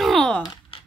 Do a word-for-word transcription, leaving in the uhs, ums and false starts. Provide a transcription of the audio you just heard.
Oh.